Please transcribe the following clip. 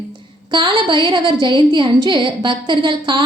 கால பைரவர் ஜெயந்தி அன்று பக்தர்கள்.